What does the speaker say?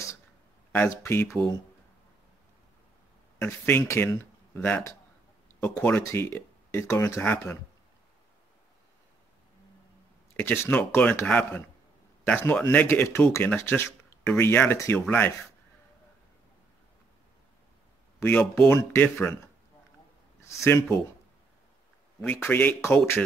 As people and thinking that equality is going to happen. It's just not going to happen. That's not negative talking, that's just the reality of life. We are born different. Simple. We create cultures.